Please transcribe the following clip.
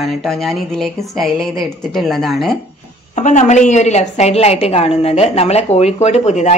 കേട്ടോ. ഞാൻ ഇതിലേക്ക് സ്റ്റൈൽ ചെയ്ത് എടുത്തിട്ടുള്ളതാണ്. അപ്പം നമ്മൾ ഈ ഒരു ലെഫ്റ്റ് സൈഡിലായിട്ട് കാണുന്നത് നമ്മളെ കോഴിക്കോട് പുതിയതായി.